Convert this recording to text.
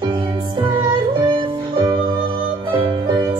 Inspired with hope and praise.